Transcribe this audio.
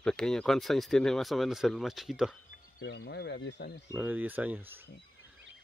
Pequeño, ¿cuántos años tiene más o menos el más chiquito? Creo 9 a 10 años. 9, 10 años. Sí.